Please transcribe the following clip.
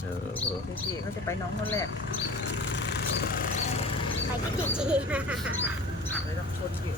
เออ เจเจเขาจะไปน้องคนแรก ไปที่เจเจ ไปต้องคนเยอะ